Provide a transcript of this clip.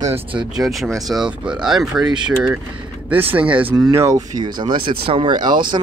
This to judge for myself, but I'm pretty sure this thing has no fuse unless it's somewhere else in